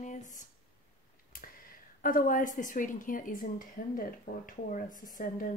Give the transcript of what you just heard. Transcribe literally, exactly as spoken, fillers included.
Is. Otherwise, this reading here is intended for Taurus, Ascendant,